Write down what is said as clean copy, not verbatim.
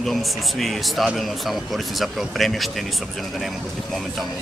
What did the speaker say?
Domu su svi stabilno, samo korisnici zapravo premješteni s obzirom da ne mogu biti momentalno.